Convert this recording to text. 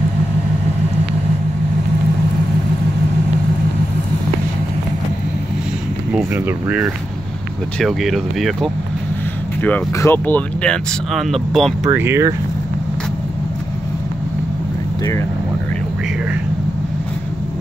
Moving to the rear, the tailgate of the vehicle. Do have a couple of dents on the bumper here. Right there, and then one right over here.